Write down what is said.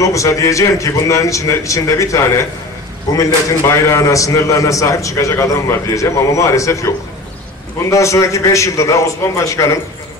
Okusa diyeceğim ki bunların içinde bir tane bu milletin bayrağına, sınırlarına sahip çıkacak adam var diyeceğim ama maalesef yok. Bundan sonraki 5 yılda da Osman Başkanım.